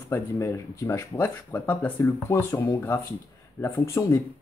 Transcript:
Pas d'image pour f, je ne pourrais pas placer le point sur mon graphique. La fonction n'est